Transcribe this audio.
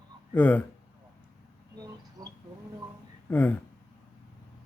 เออ 1001 เออ